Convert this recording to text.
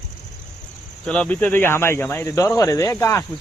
চলো ভিতরে দিকে হামাই গামাই, এটা ডর করে যে ঘাস।